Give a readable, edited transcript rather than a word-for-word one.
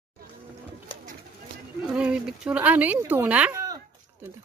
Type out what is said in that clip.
Ay, picture. Ano, into na?